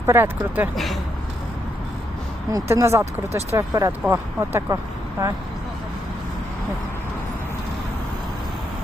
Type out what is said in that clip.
Вперед крути. Ти назад крутиш, треба вперед. О, отако. Давай.